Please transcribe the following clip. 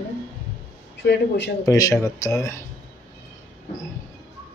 শুয়ে একটু পরিষ্কার করতে হবে। পরিষ্কার করতে হবে।